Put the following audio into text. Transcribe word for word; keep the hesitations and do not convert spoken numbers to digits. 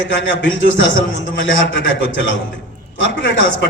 కానీ ఆ బిల్ చూస్తే అసలు ముందు మళ్ళీ హార్ట్ అటాక్ వచ్చేలా ఉంది. Corporate hospital.